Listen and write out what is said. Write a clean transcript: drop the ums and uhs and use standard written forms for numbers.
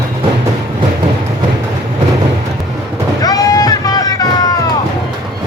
Jai Madiga!